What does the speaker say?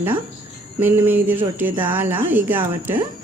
මෙන්න මේ විදිහට රොටිය දාලා ඊගාවට.